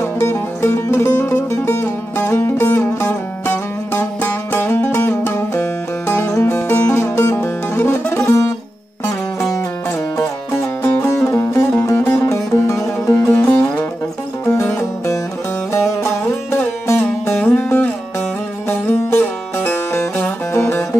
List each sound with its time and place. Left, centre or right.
0.0 s music: left
3.4 s music: left
6.7 s music: centre
7.0 s music: left
7.3 s music: left
8.3 s music: left
10.1 s music: left
13.3 s music: left
14.4 s music: left
17.0 s music: left